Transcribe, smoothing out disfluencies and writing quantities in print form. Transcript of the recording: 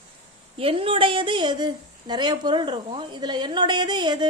என்னுடையது எது? நிறைய பொருள் இருக்கும், இதுல என்னுடையது எது?